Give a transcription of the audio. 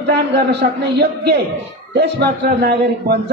योगदान गर्न सक्ने योग्य देशभक्त नागरिक बन्छ।